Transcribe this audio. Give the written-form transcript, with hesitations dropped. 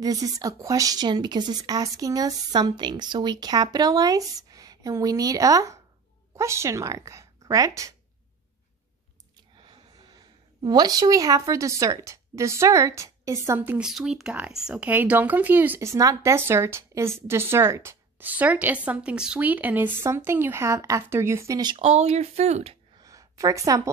This is a question because it's asking us something. So we capitalize and we need a question mark, correct? What should we have for dessert? Dessert is something sweet, guys, okay? Don't confuse. It's not desert, it's dessert. Dessert is something sweet and is something you have after you finish all your food. For example,